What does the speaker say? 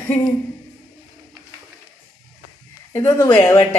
ഇതൊന്ന് വേവട്ടെ.